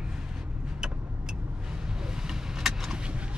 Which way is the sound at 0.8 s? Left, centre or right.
Centre.